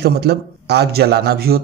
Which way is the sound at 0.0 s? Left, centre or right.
Right.